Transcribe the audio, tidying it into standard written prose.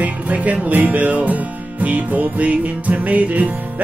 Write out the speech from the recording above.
Named McKinley Bill, he boldly intimated.